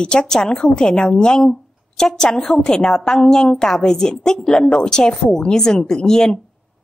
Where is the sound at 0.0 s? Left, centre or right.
Centre.